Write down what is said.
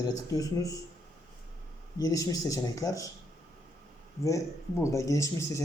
Tıklıyorsunuz. Gelişmiş seçenekler ve burada gelişmiş seçenekler.